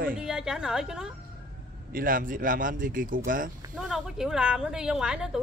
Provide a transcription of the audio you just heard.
Mình đi ra trả nợ cho nó. Đi làm gì, làm ăn gì kỳ cục á? Nó đâu có chịu làm, nó đi ra ngoài nó tụi.